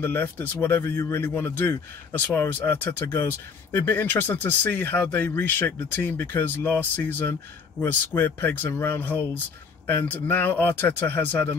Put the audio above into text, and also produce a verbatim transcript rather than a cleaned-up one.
The left. It's whatever you really want to do as far as Arteta goes. It'd be interesting to see how they reshape the team, because last season was square pegs and round holes, and now Arteta has had an